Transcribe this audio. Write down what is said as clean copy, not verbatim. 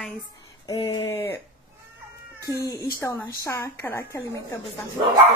Que estão na chácara, que alimentamos na roça.